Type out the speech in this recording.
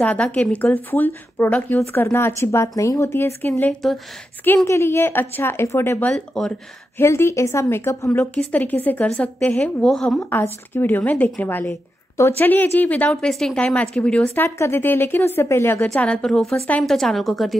ज़्यादा chemical full product use करना अच्छी बात नहीं होती है स्किन लिए। तो स्किन के लिए अच्छा, अफोर्डेबल और हेल्दी ऐसा मेकअप हम लोग किस तरीके से कर सकते हैं वो हम आज की वीडियो में देखने वाले हैं। तो चलिए जी, without wasting time आज की वीडियो स्टार्ट कर देते हैं। लेकिन उससे पहले अगर चैनल पर हो फर्स्ट टाइम तो चैनल को कर।